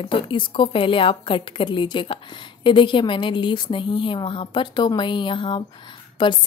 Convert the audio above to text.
तो इसको पहले आप कट कर लीजिएगा। ये देखिए मैंने लीव्स नहीं है वहाँ पर, तो मैं यहाँ पर।